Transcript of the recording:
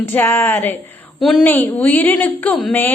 என்றார். உன்னை உயிரினுக்கும்.